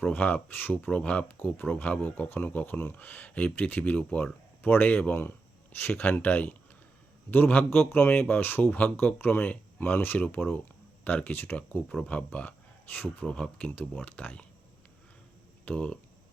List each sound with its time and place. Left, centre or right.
0.0 s a man's voice: left
0.9 s speech: left
1.5 s a man's voice: left
12.0 s speech: left
12.5 s a sound: left
13.2 s speech: centre
13.7 s speech: left
15.7 s speech: left